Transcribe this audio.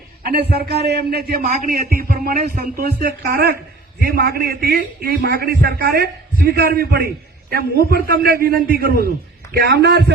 અને સરકારે એમને જે માગણી હતી એ પ્રમાણે સંતોષકારક જે માગણી હતી એ માગણી સરકારે સ્વીકારવી પડી. એમ હું પણ તમને વિનંતી કરું છું કે આવનાર